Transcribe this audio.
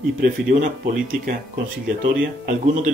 Y prefirió una política conciliatoria. Algunos de